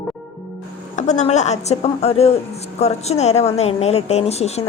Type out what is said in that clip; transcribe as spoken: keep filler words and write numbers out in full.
അപ്പോൾ നമ്മൾ അച്ചപ്പം ഒരു കുറച്ച് നേരം ഒന്ന് എണ്ണയിലിട്ടതിന് ശേഷം.